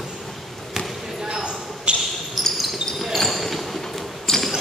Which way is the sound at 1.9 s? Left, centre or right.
Right.